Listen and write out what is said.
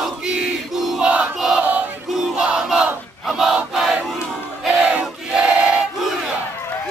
Huki, kūwaʻa kō, kūwaʻa mau, a mau ka e ulu, e huki e kulia.